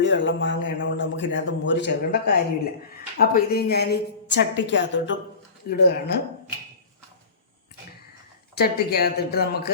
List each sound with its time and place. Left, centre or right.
0.0 s a man's voice: left
8.5 s speech: left